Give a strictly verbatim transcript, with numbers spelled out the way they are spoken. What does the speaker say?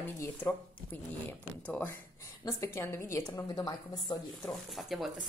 Dietro, quindi appunto non specchiandomi dietro non vedo mai come sto dietro, infatti a volte.